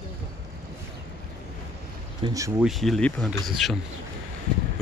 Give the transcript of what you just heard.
Mensch, wo ich hier lebe, das ist schon.